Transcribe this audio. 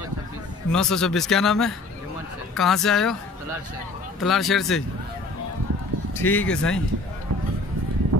926। क्या नाम है? कहाँ से आए हो? तलार शहर से। ठीक है सही।